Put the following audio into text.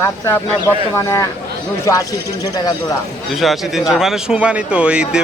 বাচ্চা আপনার বর্তমানে 280-300 টাকা জোড়া। 280-300 মানে সমানই তো এই।